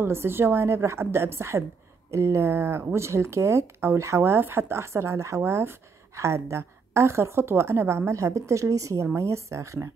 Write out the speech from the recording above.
خلص الجوانب راح أبدأ بسحب وجه الكيك أو الحواف حتى أحصل على حواف حادة. آخر خطوة أنا بعملها بالتجليس هي المية الساخنة.